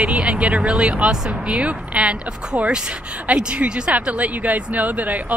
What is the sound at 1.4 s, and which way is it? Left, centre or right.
Speech, right.